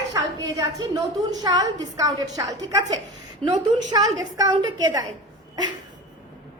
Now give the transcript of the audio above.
শাল পেয়ে যাচ্ছি, নতুন শাল, ডিসকাউন্টেড শাল, ঠিক আছে? নতুন শাল ডিসকাউন্টে কে দেয়?